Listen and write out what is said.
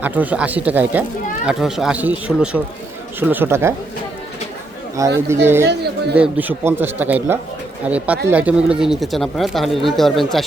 1880 টাকা এটা, 1880, 1600 টাকা। আর এদিকে 250 টাকা এগুলো। আর এই পাতিল আইটেমগুলো যদি নিতে চান আপনারা তাহলে নিতে পারবেন।